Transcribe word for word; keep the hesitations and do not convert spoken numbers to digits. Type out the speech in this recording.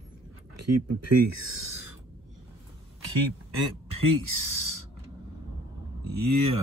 Keep it peace. Keep it peace. Yeah.